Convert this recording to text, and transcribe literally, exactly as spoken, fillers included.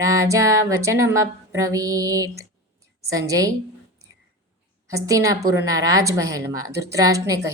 રાજા વચનમબ્રવીત. સંજય હસ્તિનાપુરના રાજમહેલમાં ધૃતરાષ્ટ્રને કહે.